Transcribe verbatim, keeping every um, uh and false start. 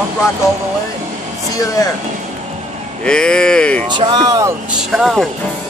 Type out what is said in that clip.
Punk rock all the way. See you there. Hey. Ciao, ciao.